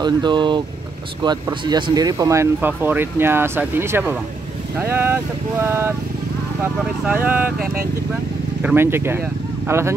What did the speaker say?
Untuk skuad Persija sendiri, pemain favoritnya saat ini siapa, Bang? Saya skuad favorit saya Krmencik, Bang. Krmencik ya? Iya. Alasannya?